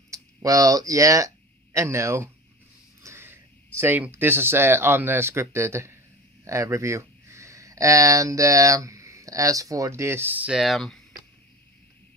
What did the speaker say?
Well, yeah and no. Same, this is unscripted review. And as for this